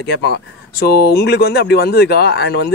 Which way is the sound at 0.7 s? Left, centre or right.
Left.